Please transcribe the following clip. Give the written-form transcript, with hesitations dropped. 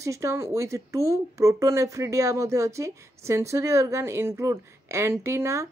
System with two protonephridia ମଧ୍ୟ ଅଛି। Sensory organ include antenna.